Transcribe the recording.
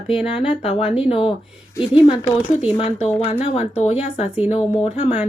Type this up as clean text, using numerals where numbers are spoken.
Sabbe nānattavaṇṇino, iddhimanto jutimanto vaṇṇavanto yasassino, modamānā